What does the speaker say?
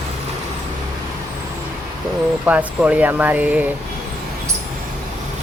તો પાંચ કોળિયા મારે.